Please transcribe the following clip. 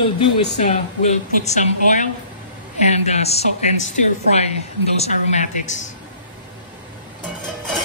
We'll do is we'll put some oil and stir fry those aromatics.